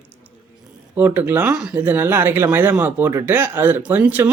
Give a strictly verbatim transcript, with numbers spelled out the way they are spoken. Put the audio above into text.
போட்டுக்கலாம். இது நல்லா அரை கிலோ மைதா மாவு போட்டுட்டு அதில் கொஞ்சமாக.